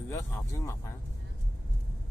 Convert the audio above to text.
Rớt hộp xuống mọc hả?